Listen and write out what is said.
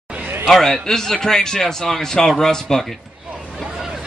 All right, this is a Crankshaft song. It's called Rust Bucket.